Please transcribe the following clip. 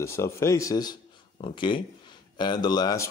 The subfaces, okay? And the last